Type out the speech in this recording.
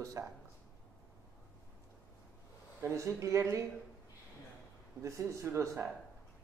Sac. Can you see clearly? Yeah. This is pseudosac.